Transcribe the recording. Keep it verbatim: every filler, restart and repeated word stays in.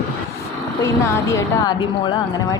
അപ്പോൾ ഇന്ന് ആദ്യമായിട്ട് ആദ്യമോള് അംഗനവാടി.